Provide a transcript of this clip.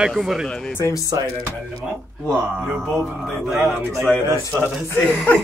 معكم الريت. Same style المعلمة. واو. Le bob نضيضات. الله يلعن صايد الصاد.